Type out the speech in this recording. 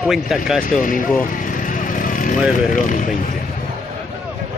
Cuenta acá este domingo 9 de febrero de 2020.